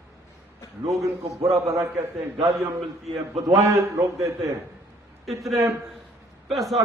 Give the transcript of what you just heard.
लोग इनको बुरा भला कहते हैं, गालियां मिलती हैं, बदुआएं लोग देते हैं, इतने पैसा।